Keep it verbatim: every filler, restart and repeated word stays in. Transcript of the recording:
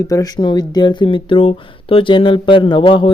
પ્રશ્નો વિદ્યાર્થી મિત્રો. તો ચેનલ પર નવા હોય.